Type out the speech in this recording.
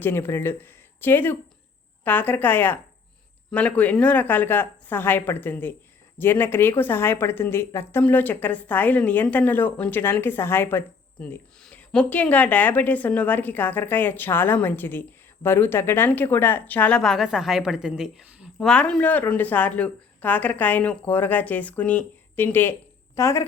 నిపుణులు. చేదు కాకరకాయ మనకు ఎన్నో రకాలుగా సహాయపడుతుంది. జీర్ణక్రియకు సహాయపడుతుంది. రక్తంలో చక్కెర స్థాయిలు నియంత్రణలో ఉంచడానికి సహాయపడుతుంది. ముఖ్యంగా డయాబెటీస్ ఉన్నవారికి కాకరకాయ చాలా మంచిది. బరువు తగ్గడానికి కూడా చాలా బాగా సహాయపడుతుంది. వారంలో 2 సార్లు కాకరకాయను కూరగా చేసుకుని తింటే కాకరకాయ.